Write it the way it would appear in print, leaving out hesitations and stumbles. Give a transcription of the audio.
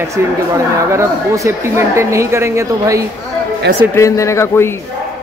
Accident के बारे में। अगर आप वो सेफ्टी मेंटेन नहीं करेंगे तो भाई ऐसे ट्रेन देने का कोई।